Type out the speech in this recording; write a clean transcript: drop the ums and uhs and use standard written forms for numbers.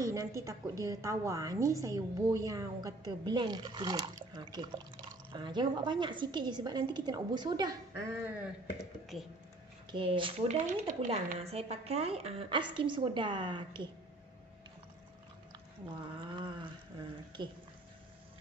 Nanti takut dia tawar. Ni saya bubuh yang orang kata blend punya. Okey. Jangan buat banyak, sikit je sebab nanti kita nak bubuh soda. Okey. Okey, soda ni terpulang. Saya pakai aiskrim soda. Okey. Wah, okey.